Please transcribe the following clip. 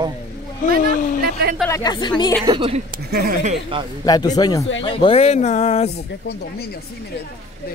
Bueno, les presento la casa mía. La de tu sueño. Buenas. Como que es condominio, así, mire.